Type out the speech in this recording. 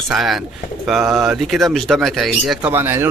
يعني. فدي كده مش دمعه عين، دي طبعا عينينه.